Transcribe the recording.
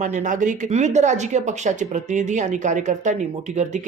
नागरिक, विविध राजकीय पक्षाचे प्रतिनिधी आणि कार्यकर्त्यांनी मोठी गर्दी.